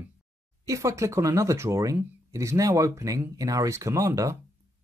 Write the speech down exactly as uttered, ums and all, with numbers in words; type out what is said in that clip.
If I click on another drawing, it is now opening in ARES Commander.